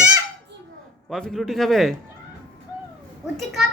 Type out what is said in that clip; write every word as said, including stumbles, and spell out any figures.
ওয়াফিক রুটি খাবে? রুটি।